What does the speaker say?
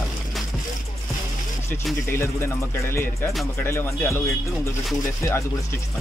ஸ்டிச்சிங்க்கு Taylor கூட நம்ம கடையிலே இருக்கார். நம்ம கடையில் வந்து அளவு எடுத்து உங்களுக்கு 2 டேஸ்லேயே அது கூட ஸ்டிச்.